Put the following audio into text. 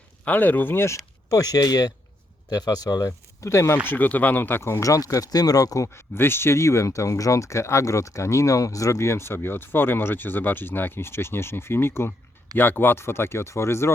Ale również posieję te fasole. Tutaj mam przygotowaną taką grządkę. W tym roku wyścieliłem tą grządkę agrotkaniną. Zrobiłem sobie otwory. Możecie zobaczyć na jakimś wcześniejszym filmiku, jak łatwo takie otwory zrobić.